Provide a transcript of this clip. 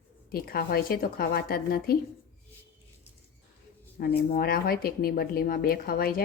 તીખા હોય છે તો ખવાતા જ નથી અને મોરા હોય તો એકની બદલીમાં બે ખવાઈ જાય.